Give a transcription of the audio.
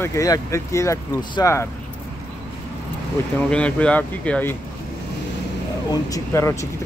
Que él quiera cruzar. Uy, tengo que tener cuidado aquí que hay un perro chiquito.